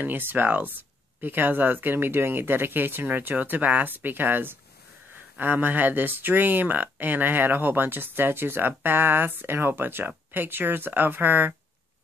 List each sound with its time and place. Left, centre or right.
0.0 s speech: right